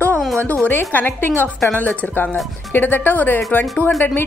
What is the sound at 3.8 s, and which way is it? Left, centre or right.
Speech, right.